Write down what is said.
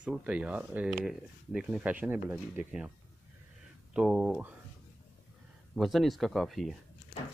खूबसूरत है यार, देखने फैशनेबल है जी, देखें आप तो वज़न इसका काफ़ी है।